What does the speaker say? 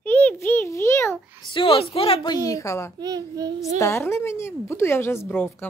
Все, скоро поїхала. Стерли мені, буду я вже з бровками.